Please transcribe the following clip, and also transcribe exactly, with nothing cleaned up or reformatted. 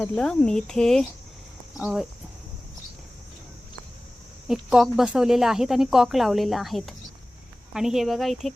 मी इथे एक कॉक बसवलेला आहेत आणि कॉक लावलेला आहेत. आणि हे बघा, इथे.